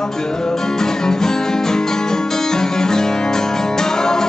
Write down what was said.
Go.